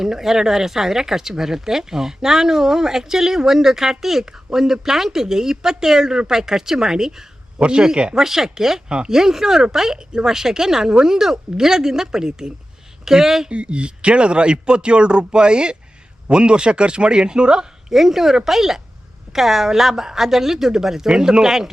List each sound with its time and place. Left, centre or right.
0.0 s speech: centre
8.1 s speech: centre
10.1 s a woman's voice: right
13.5 s speech: right
17.9 s speech: centre
21.1 s a woman's voice: right